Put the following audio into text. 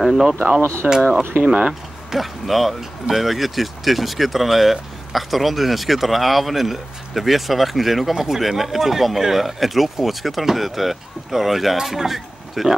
Loopt alles op schema? Ja, nou, nee, het is een schitterende achtergrond, het is een schitterende avond en de weersverwachtingen zijn ook allemaal goed en het loopt gewoon schitterend, de organisatie. Dus. Ja.